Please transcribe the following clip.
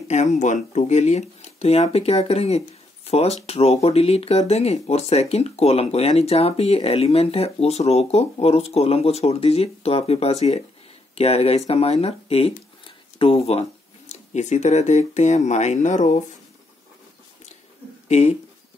M12 के लिए। तो यहाँ पे क्या करेंगे, फर्स्ट रो को डिलीट कर देंगे और सेकंड कॉलम को, यानी जहां पे ये एलिमेंट है उस रो को और उस कॉलम को छोड़ दीजिए, तो आपके पास ये क्या आएगा इसका माइनर A21। इसी तरह देखते हैं minor of A।